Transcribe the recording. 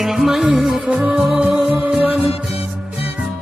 ไม่ควร